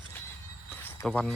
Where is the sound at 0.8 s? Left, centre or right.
Centre.